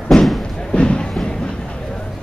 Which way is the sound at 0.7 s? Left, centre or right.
Left.